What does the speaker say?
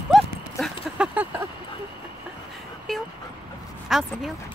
Heel. Elsa, heel.